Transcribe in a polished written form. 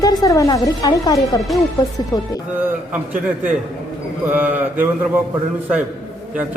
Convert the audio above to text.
इतर सर्व नागरिक आणि कार्यकर्ते उपस्थित होते. आज आमचे नेते देवेंद्रभाऊ फडणवीस साहेब यांच्या.